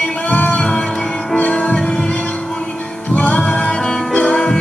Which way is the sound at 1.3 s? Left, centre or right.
Left.